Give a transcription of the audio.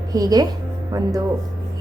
ಹೀಗೆ ಒಂದು.